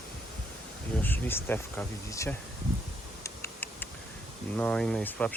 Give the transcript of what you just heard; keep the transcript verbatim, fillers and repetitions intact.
Już listewka, widzicie? No i najsłabszy.